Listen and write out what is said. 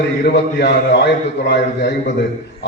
26, 1950.